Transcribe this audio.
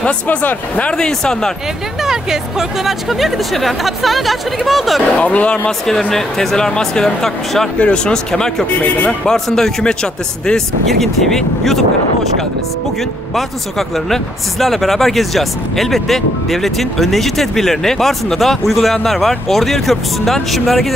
Nasıl pazar? Nerede insanlar? Evlerinde herkes. Korkularından çıkamıyor ki dışarı. Hapishane kaçları gibi olduk. Ablalar maskelerini, teyzeler maskelerini takmışlar. Görüyorsunuz Kemerköprü Meydanı. Bartın'da Hükümet Caddesi'ndeyiz. Girgin TV YouTube kanalına hoş geldiniz. Bugün Bartın sokaklarını sizlerle beraber gezeceğiz. Elbette devletin önleyici tedbirlerini Bartın'da da uygulayanlar var. Orduyeri Köprüsü'nden şimdi hareket